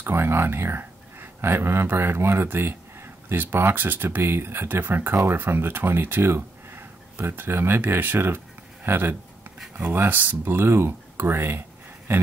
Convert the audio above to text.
Going on here. I remember I had wanted these boxes to be a different color from the 22, but maybe I should have had a less blue gray.